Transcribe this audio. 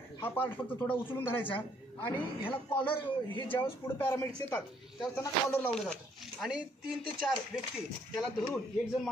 हा पार्ट फक्त थोडा उचलून धरायचा आणि ह्याला कॉलर, हे ज्यावेळेस पुढे पॅरामेडिक्स येतात त्यावेळेस त्यांना कॉलर लावलं जातं आणि 3 ते 4 व्यक्ती त्याला धरून एक जण.